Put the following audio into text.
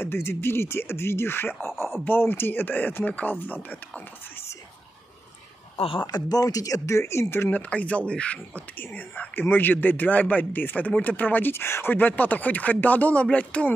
Visibility at видишь bounty at my cousin at Анастасия. Ага, at bounty at their internet isolation. Вот именно. Imagine they drive by this. Поэтому можете проводить хоть, блядь, хоть до Дона, блядь, тон.